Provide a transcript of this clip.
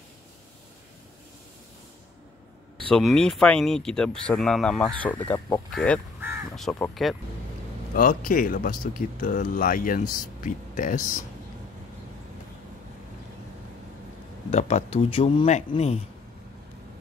So Mi 5 ni kita senang nak masuk dekat poket. Masuk poket. Okey, lepas tu kita layan speed test. Dapat 7 meg ni.